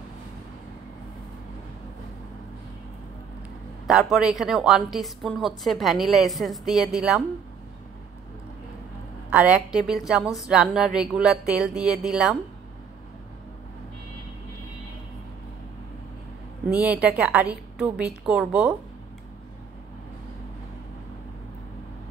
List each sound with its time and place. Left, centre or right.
3.8 s a woman's voice: centre
9.3 s a woman's voice: centre
16.7 s a woman's voice: centre